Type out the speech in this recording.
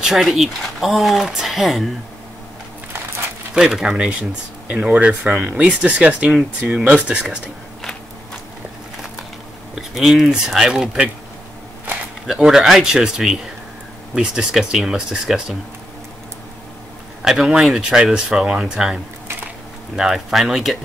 Try to eat all 10 flavor combinations in order from least disgusting to most disgusting. Which means I will pick the order I chose to be least disgusting and most disgusting. I've been wanting to try this for a long time. Now I finally get